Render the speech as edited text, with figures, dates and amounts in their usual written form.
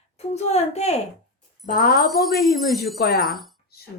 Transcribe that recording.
풍선한테 마법의 힘을 줄 거야.